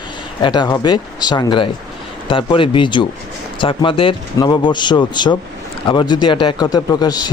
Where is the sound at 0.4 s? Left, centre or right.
Centre.